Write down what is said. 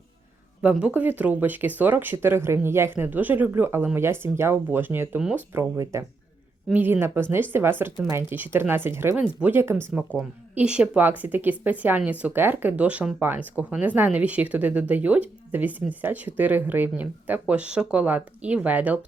Бамбукові трубочки 44 гривні. Я їх не дуже люблю, але моя сім'я обожнює, тому спробуйте. Мівіна по знижці в асортименті 14 гривень з будь-яким смаком. І ще по акції такі спеціальні цукерки до шампанського. Не знаю, навіщо їх туди додають, за 84 гривні. Також шоколад і ведел.